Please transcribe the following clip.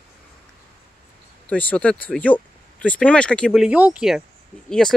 То есть вот это, то есть понимаешь, какие были елки, если